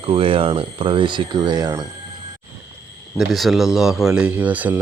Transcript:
പ്രവേശിക്കുകയാണ്. നബി സല്ലല്ലാഹു അലൈഹി വസല്ലം.